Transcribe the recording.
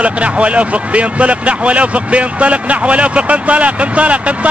نحو الأفق، بينطلق نحو الأفق، بينطلق نحو الأفق، انطلق انطلق انطلق.